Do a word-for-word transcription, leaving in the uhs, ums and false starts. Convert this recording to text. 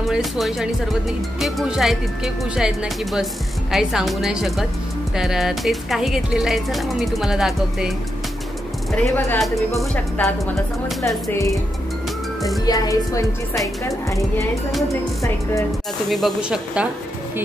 त्यामुळे स्वंश आणि सर्वज्ञ इतके खुश आहेत, इतके खुश आहेत ना की बस काही सांगू नाही शकत. तर तेच काही घेतलेलं आहे, चला मग मी तुम्हाला दाखवते. तर हे बघा, तुम्ही बघू शकता, तुम्हाला समजलं असेल. तर ही आहे स्वंशची सायकल आणि ही आहे सर्वज्ञाची सायकल. तुम्ही बघू शकता.